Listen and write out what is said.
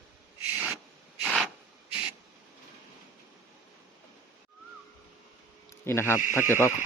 นี่นะครับ ถ้าเกิดว่า